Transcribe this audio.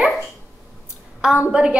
But again,